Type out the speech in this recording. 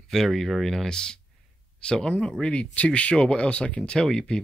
Very, very nice. So I'm not really too sure what else I can tell you people.